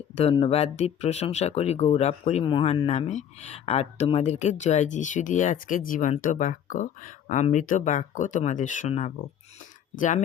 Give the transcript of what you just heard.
ধন্যবাদ দিই, প্রশংসা করি, গৌরব করি মহান নামে। আর তোমাদেরকে জয় যিশু দিয়ে আজকে জীবন্ত বাক্য, অমৃত বাক্য তোমাদের শোনাবো, যা আমি।